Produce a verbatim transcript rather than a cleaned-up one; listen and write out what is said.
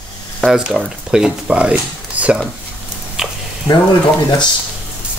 Asgard, played by Sam. Mel got me this.